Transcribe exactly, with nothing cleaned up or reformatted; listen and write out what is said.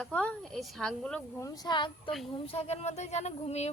দেখো এই শাকগুলো ঘুম শাক, তো ঘুম শাকের মতোই যেন ঘুমিয়ে।